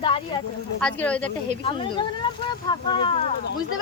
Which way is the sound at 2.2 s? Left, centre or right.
Centre.